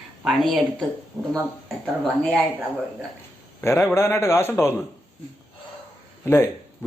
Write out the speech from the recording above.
പണിയെടുത്ത് കുടുംബം എത്ര ഭംഗിയായിട്ടാണ് പോയത്. വേറെ വിടാനായിട്ട് കാശുണ്ടോന്ന് അല്ലേ?